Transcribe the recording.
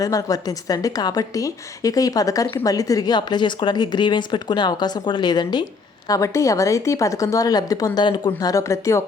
మనకు వర్తించదండి. కాబట్టి ఇక ఈ పథకానికి మళ్ళీ తిరిగి అప్లై చేసుకోవడానికి గ్రీవెన్స్ పెట్టుకునే అవకాశం కూడా లేదండి. కాబట్టి ఎవరైతే ఈ పథకం ద్వారా లబ్ధి పొందాలనుకుంటున్నారో ప్రతి ఒక్కరు.